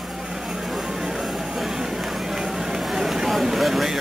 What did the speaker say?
Red Raider.